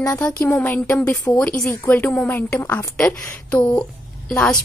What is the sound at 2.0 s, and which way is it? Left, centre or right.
A woman's voice, left.